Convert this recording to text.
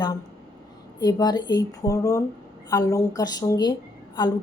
এবার এই ফোড়ন আর লঙ্কার সঙ্গে আলু।